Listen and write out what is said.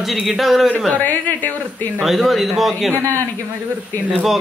ചിരിക്കിട്ട് അങ്ങനെ വരുമ്പോ കൊറേ കെട്ടിയ വൃത്തി. ഇത് മതി, ഇതിപ്പോ ഓക്കെയാണ്. ഇങ്ങനെ കാണിക്കുമ്പോ ഒരു വൃത്തി. ഇതിപ്പോ.